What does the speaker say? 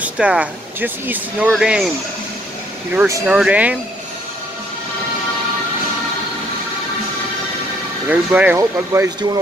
Just east of Notre Dame, University of Notre Dame. But everybody, I hope everybody's doing